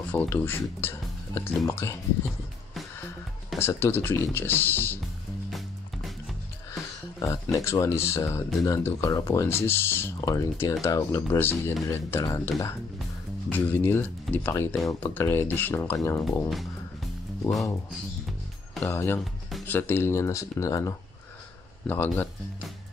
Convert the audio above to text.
Photo shoot at lumaki. Nasa 2 to 3 inches. At next one is the Nhandu carapoensis or yung tinatawag na Brazilian Red Tarantula. Juvenile, di pa kita yung pagka-reddish ng kanyang buong, wow. Sayang, sa tail niya na ano, nakagat.